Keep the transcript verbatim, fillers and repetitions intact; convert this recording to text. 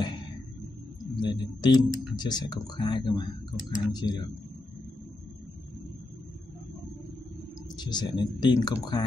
Đây là tin chia sẻ công khai cơ mà, công khai chưa được. Chia sẻ lên tin công khai.